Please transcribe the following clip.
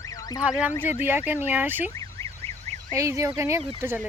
ভাবলাম যে দিয়াকে নিয়ে আসি, এই যে ওকে নিয়ে ঘুরতে চলে।